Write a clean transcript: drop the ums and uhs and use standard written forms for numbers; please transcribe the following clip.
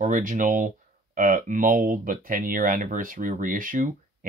original mold but 10-year anniversary reissue.